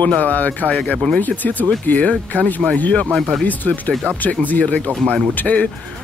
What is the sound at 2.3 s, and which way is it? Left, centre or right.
Speech, right.